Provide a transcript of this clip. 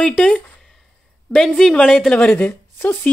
போயிட்டு பென்சீன் வளையத்தில் வருது. ஸோ.